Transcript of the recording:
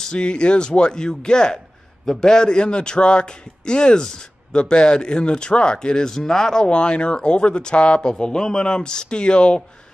See is what you get. The bed in the truck is the bed in the truck. It is not a liner over the top of aluminum, steel.